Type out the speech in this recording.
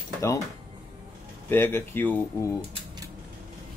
Então, pega aqui o